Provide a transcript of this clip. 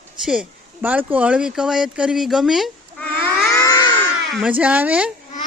છે. બાળકો, હળવી કવાયત કરવી ગમે? મજા આવે?